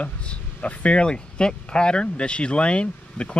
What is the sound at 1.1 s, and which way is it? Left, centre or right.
Speech, left.